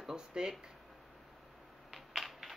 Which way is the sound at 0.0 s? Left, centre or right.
Centre.